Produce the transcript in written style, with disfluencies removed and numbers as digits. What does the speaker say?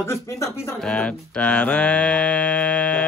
Bagus, pinter, pinter. Teteret.